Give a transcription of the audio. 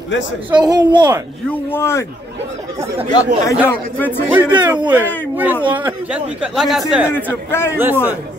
Listen. So who won? You won. Hey, yo, 15 minutes We did of win. We fame won. won. Just because, like I said, 15 minutes of fame listen, won.